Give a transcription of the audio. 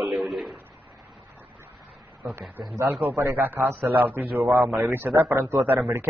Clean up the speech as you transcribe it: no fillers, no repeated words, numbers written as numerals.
લેવો જોઈએ. ઓકે, હિન્દાલ્કો ઉપર એક આ ખાસ સલાહ આવતી જોવા મળી રહી છે, પરંતુ અત્યારે મિડ.